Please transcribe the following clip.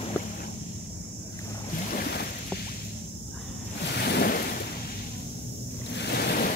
(no speech)